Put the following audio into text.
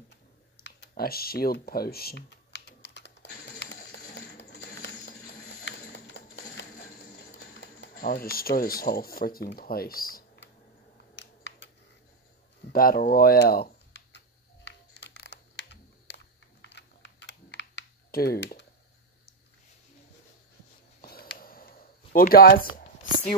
A shield potion. I'll destroy this whole freaking place. Battle Royale. Dude. Well, guys, see you.